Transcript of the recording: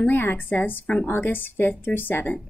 Access from August 5th through 7th.